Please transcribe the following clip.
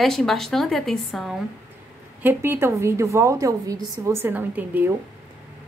Prestem bastante atenção. Repita o vídeo, volte ao vídeo se você não entendeu.